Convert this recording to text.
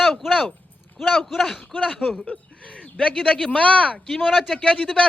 কুড়াও কুড়াও কুড়াও কুড়াও, দেখি দেখি মা কি মনে হচ্ছে কে জিতবে?